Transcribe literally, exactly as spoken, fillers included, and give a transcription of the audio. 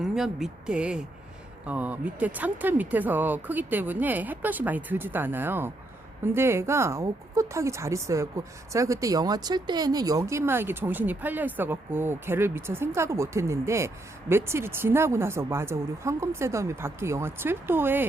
벽면 밑에 어, 밑에 창틀 밑에서 크기 때문에 햇볕이 많이 들지도 않아요. 근데 애가 어, 꿋꿋하게 잘 있어요. 제가 그때 영하 칠 도에는 여기만 이게 정신이 팔려 있어갖고 걔를 미처 생각을 못했는데 며칠이 지나고 나서 맞아, 우리 황금 세덤이 밖에 영하 칠 도에.